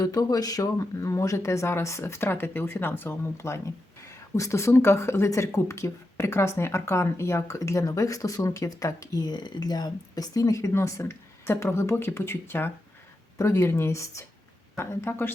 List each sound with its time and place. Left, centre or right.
0.0 s speech: left
9.2 s speech: left
13.4 s speech: left
14.8 s speech: left